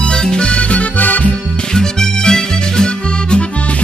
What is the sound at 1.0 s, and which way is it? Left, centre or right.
Music, left.